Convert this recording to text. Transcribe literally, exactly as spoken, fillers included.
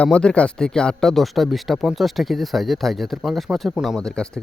আমাদের কাছ থেকে আটটা, দশটা, বিশটা, পঞ্চাশটা কেজি সাইজে থাই জাতের পাঙ্গাস মাছের পোনা আমাদের কাছ থেকে।